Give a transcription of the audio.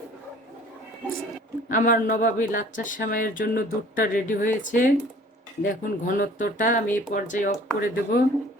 আমার নবাবী লাচ্চা সেমাইয়ের জন্য দুধটা রেডি হয়েছে। দেখুন ঘনত্বটা। আমি এই পর্যায়ে অফ করে দেব।